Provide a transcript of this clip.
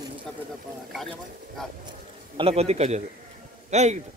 ఇంత పెద్ద కార్యమని కాదు. అన్న కొద్ది కట్ చేదు.